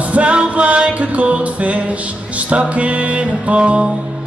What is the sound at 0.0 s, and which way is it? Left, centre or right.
Music, right.